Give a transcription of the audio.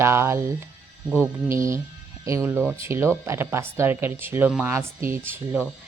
ডাল, ঘুগনি এগুলো ছিল, একটা পাঁচ তরকারি ছিল, মাছ দিয়েছিল।